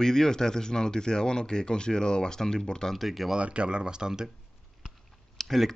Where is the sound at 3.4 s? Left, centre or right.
Right.